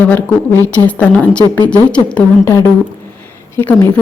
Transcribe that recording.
వరకు వెయిట్ చేస్తాను అని చెప్పి జై చెప్తూ ఉంటాడు. ఇక మిగతా.